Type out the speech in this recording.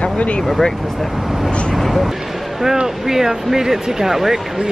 I'm going to eat my breakfast now. Well, we have made it to Gatwick. We